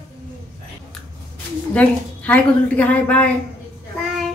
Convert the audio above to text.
ଦେଖ, ହାଇ କରିଦେଲୁ ଟିକେ, ହାଇ, ବାଏ।